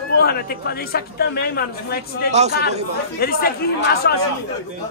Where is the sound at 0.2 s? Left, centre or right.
Left.